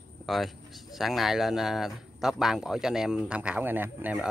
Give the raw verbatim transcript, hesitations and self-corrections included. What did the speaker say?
Rồi sáng nay lên top ba bổi cho anh em tham khảo nha anh em. Anh em.